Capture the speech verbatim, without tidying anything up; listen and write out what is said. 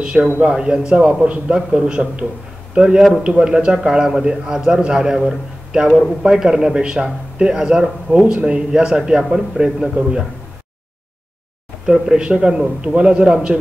शेवगा यांचा वापरसुद्धा करू शकतो. तर या ऋतुबदलाच्या काळामध्ये आजार झाल्यावर त्यावर उपाय करण्यापेक्षा ते आजार होऊच नाही यासाठी आपण प्रयत्न करूया. तर प्रेक्षकांनो, तुम्हाला जर आमचे